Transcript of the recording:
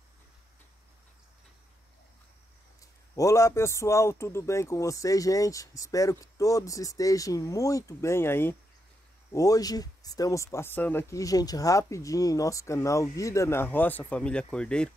Olá pessoal, tudo bem com vocês, gente? Espero que todos estejam muito bem aí. Hoje estamos passando aqui, gente, rapidinho em nosso canal Vida na Roça Família Cordeiro.